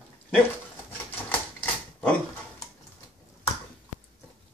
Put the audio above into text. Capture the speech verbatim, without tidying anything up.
Kniv. Bum.